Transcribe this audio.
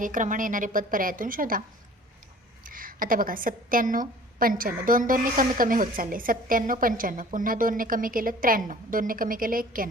क्रमाने येणारे पद पर्यायातून शोधा. आता बघा, 97 95, दोन दोनने कमी कमी होत चालले. 97 95, पुन्हा दोनने कमी केलं 93, दोनने कमी केलं 91.